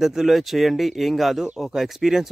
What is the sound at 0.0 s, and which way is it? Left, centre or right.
Speech, centre.